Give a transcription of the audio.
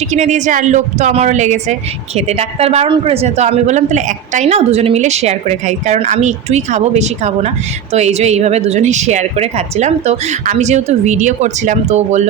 কিনে দিয়েছে, আর লোভ তো আমারও লেগেছে, খেতে ডাক্তার বারণ করেছে। তো আমি বললাম তাহলে একটাই নাও, দুজনে মিলে শেয়ার করে খাই, কারণ আমি একটুই খাবো, বেশি খাবো না। তো এই যে এইভাবে দুজনে শেয়ার করে খাচ্ছিলাম। তো আমি যেহেতু ভিডিও করছিলাম, তো বললো।